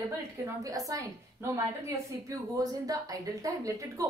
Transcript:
It cannot be assigned. No matter your CPU goes in the idle time, let it go.